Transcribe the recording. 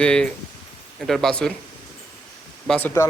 এটার বাছুরটা।